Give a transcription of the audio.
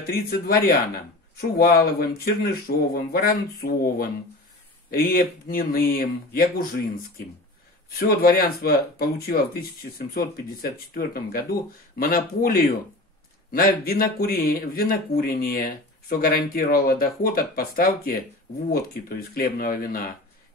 30 дворянам: Шуваловым, Чернышовым, Воронцовым, Репниным, Ягужинским. Все дворянство получило в 1754 году монополию на винокурение, что гарантировало доход от поставки водки, то есть хлебного вина.